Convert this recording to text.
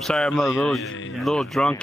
Sorry, I'm a little drunk.